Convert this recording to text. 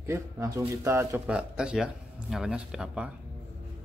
Oke, langsung kita coba tes ya, nyalanya seperti apa.